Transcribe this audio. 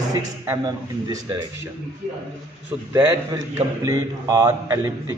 6 mm in this direction. So that will complete our elliptic.